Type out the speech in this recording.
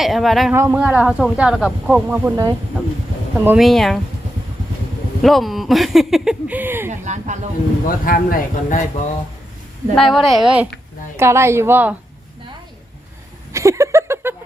ว่าได้เฮาเมื่อแล้วเฮาส่งเจ้าแล้วกับโค้งมาพุ่นเลยแต่บ่มีหยัง ล่ม อย่างร้านพาลง บ่ทำไรก่อนได้บ่ ได้บ่ได้เอ้ย ได้ ก็ได้อยู่บ่ ได้